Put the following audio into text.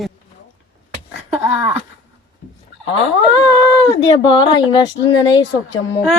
Aa diye bağıran yaşlı neneyi sokacağım.